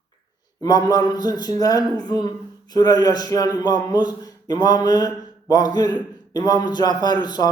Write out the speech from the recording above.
İmamlarımızın içinde en uzun süre yaşayan imamımız İmam-ı Bakır, İmam-ı Cafer.